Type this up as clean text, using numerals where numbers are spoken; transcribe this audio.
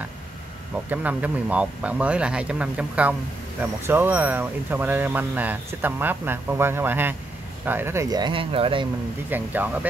1.5.11, bản mới là 2.5.0, rồi một số Entertainment nè, System Map nè, vân vân các bạn ha. Rồi rất là dễ ha. Rồi ở đây mình chỉ cần chọn update.